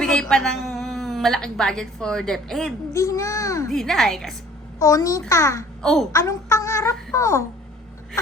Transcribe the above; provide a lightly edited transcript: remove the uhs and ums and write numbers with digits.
Bigay pa ng malaking budget for DepEd. Hindi na. Di na eh. Kasi, Onita, oh, anong pangarap mo?